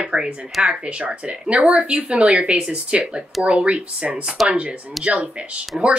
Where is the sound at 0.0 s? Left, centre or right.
Centre.